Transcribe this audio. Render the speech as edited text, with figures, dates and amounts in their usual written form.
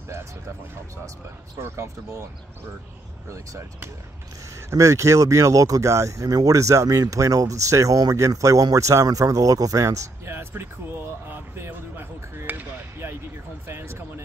That, so it definitely helps us. But it's where we're comfortable, and we're really excited to be there. And maybe Caleb being a local guy, I mean, what does that mean playing to stay home again, play one more time in front of the local fans? Yeah, it's pretty cool. I've been able to do my whole career, but yeah, you get your home fans coming